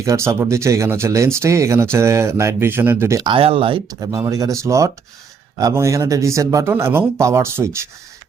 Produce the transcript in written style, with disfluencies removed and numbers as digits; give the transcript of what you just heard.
Card support দিচ্ছে। এখানে হচ্ছে লেন্সটি, এখানে হচ্ছে নাইট ভিশনের দুটি IR light, memory কার্ডের স্লট এবং এখানে একটা রিসেট বাটন এবং পাওয়ার সুইচ।